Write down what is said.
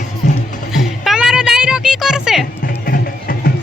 તમારો દાયરો કી કરશે?